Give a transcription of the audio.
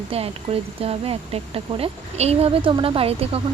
Add করে দিতে হবে একটা একটা করে। এইভাবে তোমরা বাড়িতে কখনো।